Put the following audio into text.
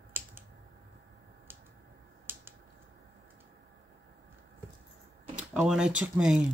Oh, and I took my